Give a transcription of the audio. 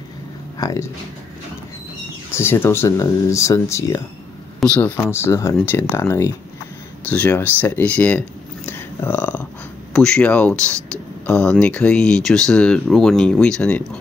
还这些都是能升级的。注册方式很简单而已，只需要 set 一些，不需要，你可以就是如果你未成年。